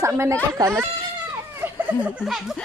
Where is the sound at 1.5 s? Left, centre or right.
Centre.